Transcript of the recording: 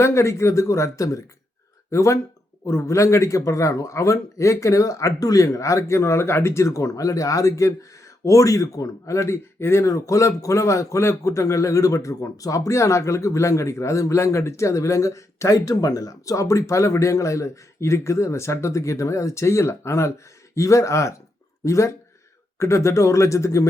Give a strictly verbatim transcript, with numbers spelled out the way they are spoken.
விலங்கடிக்கிறதுக்கு ஒரு அர்த்தம் இருக்குது. எவன் ஒரு விலங்கடிக்கப்படுறானோ அவன் ஏற்கனவே அட்டுழியங்கள் யாருக்கேன் ஒரு ஆளுக்கு அடிச்சிருக்கணும், அல்லாட்டி யாருக்கேன் ஓடி இருக்கணும், அல்லாட்டி ஏதேனும் ஒரு கொலை கொலை கொலை குற்றங்களில் ஈடுபட்டிருக்கணும். ஸோ அப்படியான ஆட்களுக்கு விலங்கடிக்கிறார். அது விலங்கடித்து அந்த விலங்கை டைட்டும் பண்ணலாம். ஸோ அப்படி பல விடயங்கள் அதில் இருக்குது. அந்த சட்டத்துக்கு ஏற்ற மாதிரி அதை செய்யலாம். ஆனால் இவர் ஆர் இவர் கிட்டத்தட்ட ஒரு லட்சத்துக்கு.